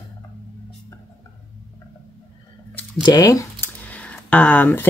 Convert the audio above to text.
Day.